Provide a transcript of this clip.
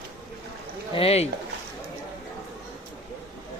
Hey.